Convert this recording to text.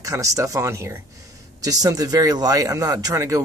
Kind of stuff on here. Just something very light. I'm not trying to go